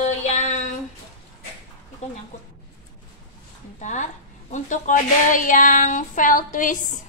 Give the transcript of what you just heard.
Yang itu nyangkut. Bentar. Untuk kode yang Veltwist.